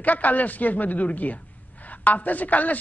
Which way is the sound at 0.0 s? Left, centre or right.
Left.